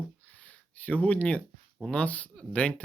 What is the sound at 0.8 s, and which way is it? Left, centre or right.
Speech, left.